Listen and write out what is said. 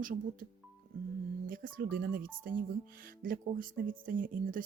Може бути якась людина на відстані, ви для когось на відстані і не.